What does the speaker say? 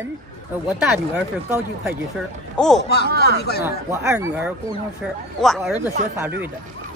我大女儿是高级会计师。哦，我二女儿工程师。哇，我儿子学法律的。